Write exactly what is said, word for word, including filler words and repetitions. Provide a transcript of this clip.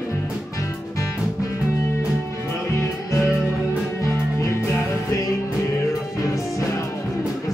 Well, you know, you gotta take care of yourself.